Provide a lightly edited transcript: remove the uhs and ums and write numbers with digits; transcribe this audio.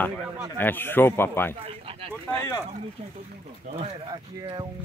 É show, papai. Aqui é um.